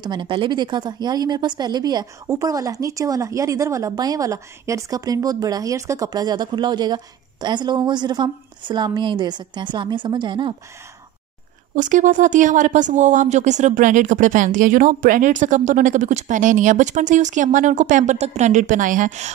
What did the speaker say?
तो मैंने पहले भी देखा था यार, ये मेरे पास पहले भी है, ऊपर वाला, नीचे वाला, यार इधर वाला, बाएं वाला, यार इसका प्रिंट बहुत बड़ा है, यार इसका कपड़ा ज़्यादा खुला हो जाएगा। तो ऐसे लोगों को सिर्फ हम सलामियाँ ही दे सकते हैं। सलामियाँ समझ आए ना आप। उसके बाद आती है हमारे पास वो आवाम जो कि सिर्फ ब्रांडेड कपड़े पहनती है। You know branded से कम तो उन्होंने कभी कुछ पहने ही नहीं है। बचपन से ही उसकी अम्मा ने उनको पैम्पर तक ब्रांडेड पहनाए हैं।